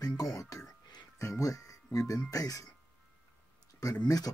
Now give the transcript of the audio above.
Been going through and what we've been facing. But in the midst of